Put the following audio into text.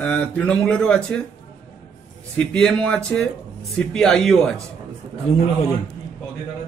তৃণমূলেরও আছে, সিপিএমও আছে, সিপিআইও আছে। তৃণমূলের কজন?